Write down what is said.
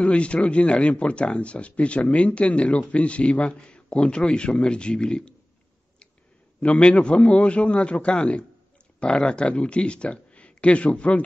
Di straordinaria importanza, specialmente nell'offensiva contro i sommergibili. Non meno famoso un altro cane, paracadutista, che sul fronte